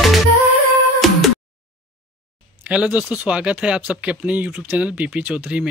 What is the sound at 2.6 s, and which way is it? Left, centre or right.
Speech, right.